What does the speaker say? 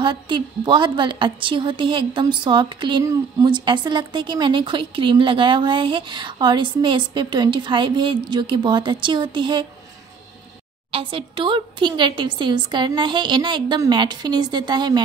बहुत ही बहुत अच्छी होती है, एकदम सॉफ्ट क्लीन। मुझे ऐसा लगता है कि मैंने कोई क्रीम लगाया हुआ है। और इसमें SPF 25 है जो कि बहुत अच्छी होती है। ऐसे to finger tip से यूज़ करना है। ये ना एकदम मैट फिनिश देता है।